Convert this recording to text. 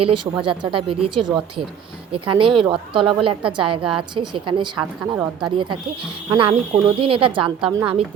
শোভাযাত্রাটা বেরিয়েছে রথের। এখানে ওই রথতলা বলে একটা জায়গা আছে, সেখানে 7খানা রথ দাঁড়িয়ে থাকে। মানে আমি কোনোদিন এটা জানতাম না, আমি।